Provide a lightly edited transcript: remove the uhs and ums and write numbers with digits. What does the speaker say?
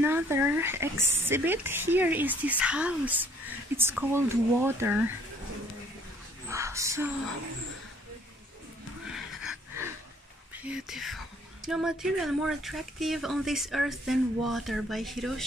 Another exhibit here is this house. It's called Water. Wow, so beautiful. No material more attractive on this earth than water by Hiroshi.